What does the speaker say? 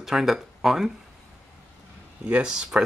Turn that on. Yes, press.